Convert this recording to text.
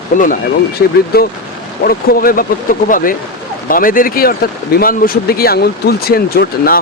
হলো না। এবং সেই বৃদ্ধ পরোক্ষভাবে বা প্রত্যক্ষভাবে বামেদেরকেই অর্থাৎ বিমান বসুর দিকেই আঙুল তুলছেন জোট না।